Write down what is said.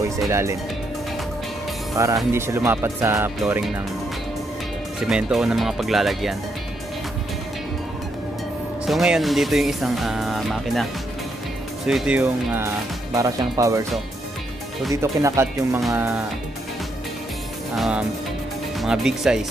Sa ilalim para hindi siya lumapat sa flooring ng semento o ng mga paglalagyan. So ngayon, dito yung isang makina. So ito yung para siyang power saw. So dito kinakat yung mga big size.